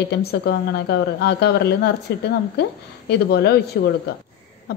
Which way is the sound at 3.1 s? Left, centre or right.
Left.